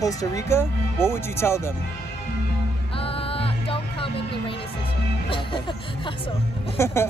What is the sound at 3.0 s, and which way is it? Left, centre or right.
Music, centre.